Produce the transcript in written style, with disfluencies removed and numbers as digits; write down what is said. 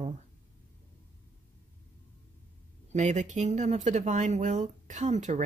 May the kingdom of the divine will come to